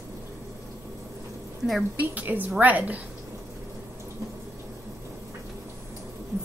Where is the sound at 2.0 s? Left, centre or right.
Right.